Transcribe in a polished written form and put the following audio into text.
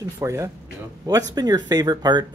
For you. Yeah. What's been your favorite part